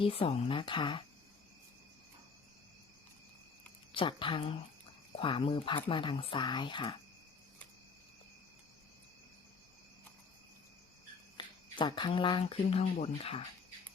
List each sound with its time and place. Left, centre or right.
0.0 s speech: left
3.9 s speech: left
11.3 s speech: centre